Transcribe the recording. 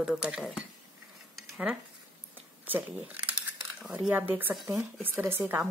दो कटर, है ना। चलिए, और ये आप देख सकते हैं इस तरह से काम।